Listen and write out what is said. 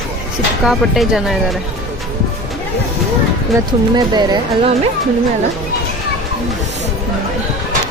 ಸಿಕ್ಕಾಪಟ್ಟೆ ಜನ ಇದ್ದಾರೆ. ಇವತ್ತು ಹುಣ್ಣಿಮೆ ಬೇರೆ ಅಲ್ವಾ ಒಮ್ಮೆ? ಹುಣ್ಣಿಮೆ ಅಲ್ಲ?